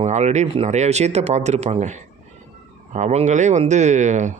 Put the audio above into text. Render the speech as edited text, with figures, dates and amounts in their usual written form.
Already நிறையா விஷயத்த பார்த்துருப்பாங்க. அவங்களே வந்து.